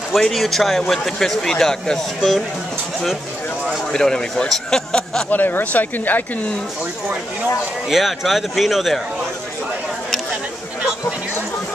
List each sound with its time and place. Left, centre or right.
0.2 s a man's voice: centre
3.9 s speech: centre
5.3 s speech: left
7.9 s a man's voice: centre